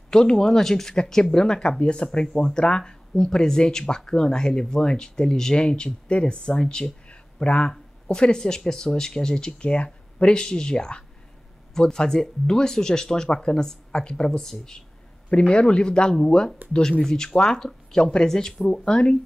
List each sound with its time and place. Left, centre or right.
0.1 s speech: centre
15.2 s a man's voice: left
18.7 s speech: centre